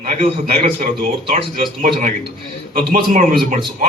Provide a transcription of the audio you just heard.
Nagaraj sir ಅದು ಅವ್ರ thoughts ತುಂಬಾ ಚೆನ್ನಾಗಿತ್ತು. ನಾವು ತುಂಬಾ ಸಿನಿಮಾ ಮ್ಯೂಸಿಕ್ ಮಾಡಿ ಸುಮಾರು.